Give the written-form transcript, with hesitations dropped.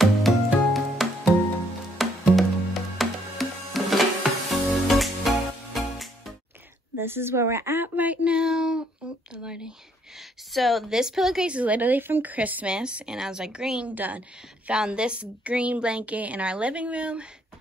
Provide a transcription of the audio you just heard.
This is where we're at right now. Oh, the lighting. So this pillowcase is literally from Christmas, and I was like, green, done. Found this green blanket in our living room.